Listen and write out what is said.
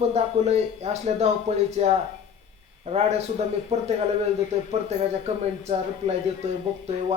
पण दाखवलंय. असल्या धावपळीच्या राड्यासुद्धा मी प्रत्येकाला वेळ देतोय, प्रत्येकाच्या कमेंटचा रिप्लाय देतोय, बघतोय.